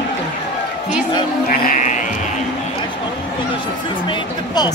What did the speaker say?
4 Minuten. Das ist ein 5 Meter Pass.